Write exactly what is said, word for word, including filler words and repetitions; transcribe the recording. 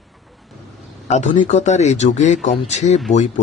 আধুনিকতার এই যুগে কমছে বই।